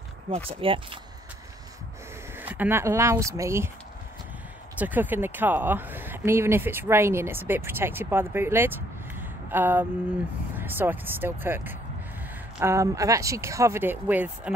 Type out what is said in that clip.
Mug's up yet. And that allows me to cook in the car, and even if it's raining, it's a bit protected by the bootlid, so I can still cook. I've actually covered it with an